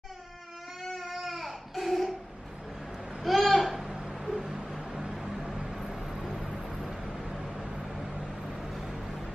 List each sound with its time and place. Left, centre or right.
0.8 s baby cry: centre
3.2 s a sound: centre
6.5 s vehicle: centre